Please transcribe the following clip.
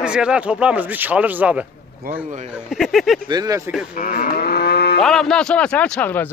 Biz yerden toplamırız, biz çalırız abi. Vallahi ya. Verirlerse getir bana. Valla bundan sonra seni çağıracağım.